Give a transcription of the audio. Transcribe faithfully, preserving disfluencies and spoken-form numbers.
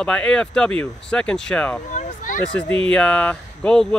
By A F W, second shell. This is the uh, Gold.